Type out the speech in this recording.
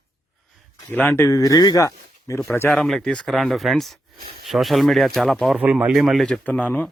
ఇలాంటివి విరివిగా మీరు ప్రచారంలోకి తీసుకురండి friends. Social media చాలా పవర్ఫుల్, మళ్ళీ మళ్ళీ చెప్తున్నాను.